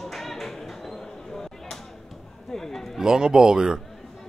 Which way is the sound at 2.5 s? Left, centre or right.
Centre.